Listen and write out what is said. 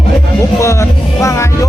บุ๊กเปิดว่าไงย